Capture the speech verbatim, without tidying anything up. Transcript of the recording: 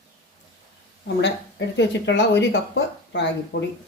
നമ്മുടെ എടുത്തു വെച്ചിട്ടുള്ള ഒരു കപ്പ് റാഗിപ്പൊടി.